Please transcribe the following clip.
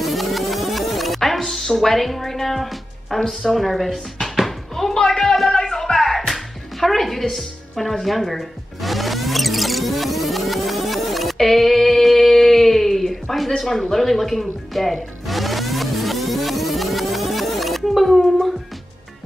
I am sweating right now. I'm so nervous. Oh my god, that looks so bad. How did I do this when I was younger? Hey, why is this one literally looking dead? Boom.